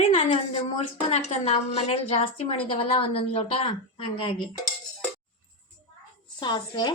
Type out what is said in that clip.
ನಾನು ಒಂದು 3 ಸ್ಪೂನ್ ಹಾಕ್ತೇನೆ. ನಾವು ಮನೇಲಿ ಜಾಸ್ತಿ ಮಾಡಿದ್ದೇವಲ್ಲ ಒಂದೊಂದು ಲೋಟ, ಹಾಗಾಗಿ. ಸಾಸಿವೆ.